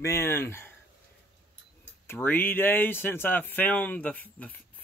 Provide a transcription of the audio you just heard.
Been 3 days since I filmed the